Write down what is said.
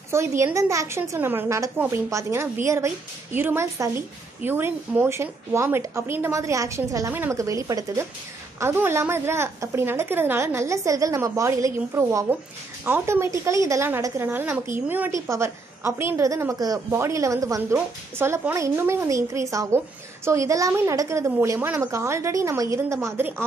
So இது எந்தெந்த ஆக்ஷன்ஸில் நமக்கு நடக்கும் அப்படின்னு பார்த்தீங்கன்னா, வியர்வை, இருமல், சளி, urine, motion, vomit அப்படின்ற மாதிரி ஆக்ஷன்ஸ் எல்லாமே நமக்கு வெளிப்படுத்துது. அதுவும் இல்லாமல் இதில் அப்படி நடக்கிறதுனால நல்ல செல்கள் நம்ம பாடியில் இம்ப்ரூவ் ஆகும். ஆட்டோமேட்டிக்கலி இதெல்லாம் நடக்கிறனால நமக்கு இம்யூனிட்டி பவர் அப்படின்றது நமக்கு பாடியில் வந்து வந்துடும். சொல்லப்போனால் இன்னுமே வந்து இன்க்ரீஸ் ஆகும். ஸோ இதெல்லாமே நடக்கிறது மூலயமா நமக்கு ஆல்ரெடி நம்ம இருந்த மாதிரி.